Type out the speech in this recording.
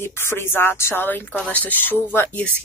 Tipo frisados, sabem? Por causa desta chuva e assim.